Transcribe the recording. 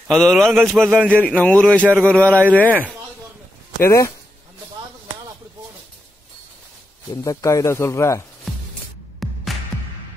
அது ஒரு வாரம் கழிச்சு பார்த்தாலும் சரி, நம்ம ஊர் வயசா இருக்க ஒரு வாரம் ஆயிரு. எது எந்த காயிடா சொல்ற?